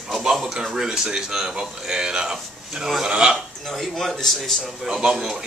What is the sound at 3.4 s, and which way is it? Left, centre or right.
Speech, centre.